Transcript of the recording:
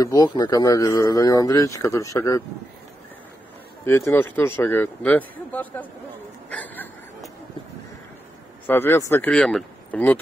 Блок на канале Данила Андреевич, который шагает. И эти ножки тоже шагают, да? Башка. Соответственно, Кремль. Внутри.